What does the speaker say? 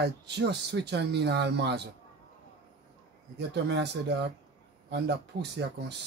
I just switch on me in Almazo. You get what I say, dog? And the pussy I can.